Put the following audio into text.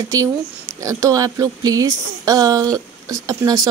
करती हूँ। तो आप लोग प्लीज़ अपना।